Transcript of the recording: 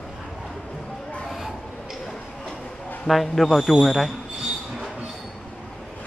Đây, đưa vào chuồng rồi đây.